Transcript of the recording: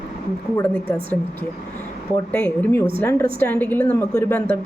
കൂടെ നിൽക്കാൻ ശ്രമിക്കുക. പോട്ടെ, ഒരു മ്യൂച്വൽ അണ്ടർസ്റ്റാൻഡിങ്ങിൽ നമുക്കൊരു ബന്ധം.